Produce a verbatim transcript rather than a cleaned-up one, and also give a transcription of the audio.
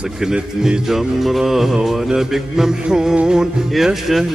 سكنتني جمرة وأنا بك ممحون يا شهل.